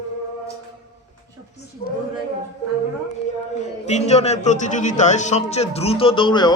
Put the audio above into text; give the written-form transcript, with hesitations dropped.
তিনজনের প্রতিযোগিতায় সবচেয়ে দ্রুত দৌড়েও।